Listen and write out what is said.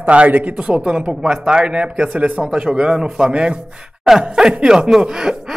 Tarde aqui, tô soltando um pouco mais tarde, né? Porque a seleção tá jogando, o Flamengo. Aí, ó, no...